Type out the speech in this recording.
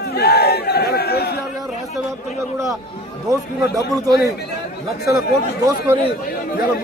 కేసీఆర్ గారు రాష్ట్ర వ్యాప్తంగా కూడా దోసుకున్న డబ్బులతోని లక్షల కోట్లు దోసుకొని.